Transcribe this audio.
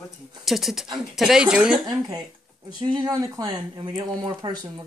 Today, Junior. MK, as soon as you join the clan and we get one more person, we're